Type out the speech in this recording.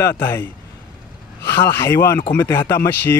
Tahay hal xaywaan kuma tahay hataa ma.